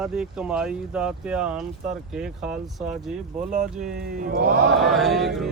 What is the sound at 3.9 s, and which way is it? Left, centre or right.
Speech, right.